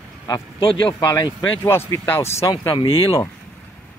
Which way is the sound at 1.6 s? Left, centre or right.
Left.